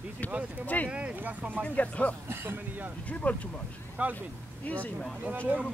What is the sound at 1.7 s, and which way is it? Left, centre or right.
Speech, left.